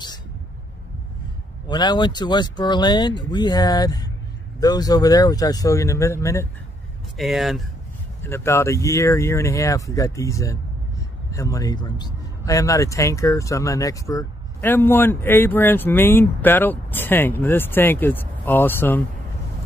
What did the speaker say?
When I went to West Berlin, we had those over there, which I'll show you in a minute. And in about a year, year and a half, we got these in M1 Abrams. I am not a tanker, so I'm not an expert. M1 Abrams main battle tank. Now this tank is awesome.